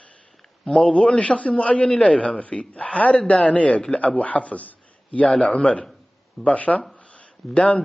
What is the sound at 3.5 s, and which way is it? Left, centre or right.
A man's voice, left.